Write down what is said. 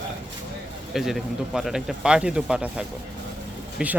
এই যে দেখুন দোপাট্টাটা, একটা পার্টি দোপাট্টা থাকবে। বিশাল।